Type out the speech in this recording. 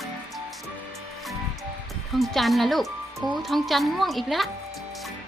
ทองจันทร์ล่ะลูก โอ้ทองจันทร์ง่วงอีกแล้ว